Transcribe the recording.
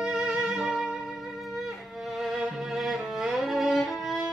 (no speech)